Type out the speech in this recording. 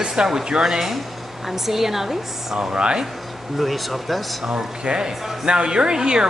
Let's start with your name. I'm Celia Novis. All right. Luis Hortas. Okay. Now you're here.